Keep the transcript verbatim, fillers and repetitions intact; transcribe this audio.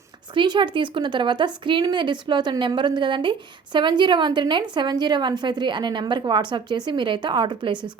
Screen shot తీసుకున్న తర్వాత screen మీద డిస్ప్లే అవుతున్న నెంబర్ ఉంది కదండి, seven zero one three nine seven zero one five three అనే నెంబర్కి వాట్సాప్ చేసి మీరైతే ఆర్డర్ ప్లేస్ చేసుకో.